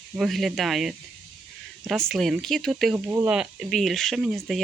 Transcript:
Виглядають рослинки. Тут їх було більше, мені здається.